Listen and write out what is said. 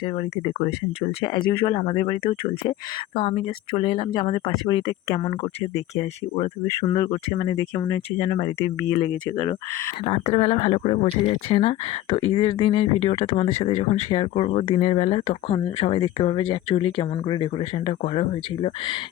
বাড়িতে ডেকোরেশন চলছে, as usual আমাদের বাড়িতেও চলছে। তো আমি জাস্ট চলে এলাম যে আমাদের পাশের বাড়িতে কেমন করছে দেখে আসি। ওরা তো বেশ সুন্দর করছে, মানে দেখে মনে হচ্ছে যেন বাড়িতে বিয়ে লেগেছে কারো। রাত্রেবেলা ভালো করে বোঝা যাচ্ছে না, তো ঈদের দিনের ভিডিওটা তোমাদের সাথে যখন শেয়ার করব দিনের বেলা, তখন সবাই দেখতে পাবে যে অ্যাকচুয়ালি কেমন করে ডেকোরেশনটা করা হয়েছিল।